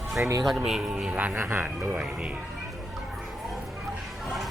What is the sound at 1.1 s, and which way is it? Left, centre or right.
Speech, right.